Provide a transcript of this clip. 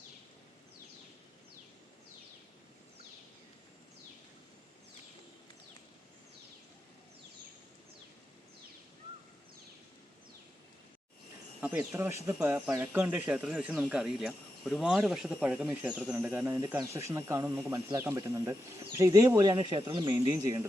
അപ്പോൾ എത്ര വർഷത്തെ പഴക്കമുണ്ട് ക്ഷേത്രത്തിന് വെച്ചാൽ നമുക്കറിയില്ല. ഒരുപാട് വർഷത്തെ പഴക്കം ഈ ക്ഷേത്രത്തിനുണ്ട്. കാരണം അതിന്റെ കൺസ്ട്രക്ഷനൊക്കെ കാണുമ്പോൾ നമുക്ക് മനസ്സിലാക്കാൻ പറ്റുന്നുണ്ട്. പക്ഷേ ഇതേപോലെയാണ് ക്ഷേത്രങ്ങൾ മെയിൻറ്റെയിൻ ചെയ്യേണ്ടത്.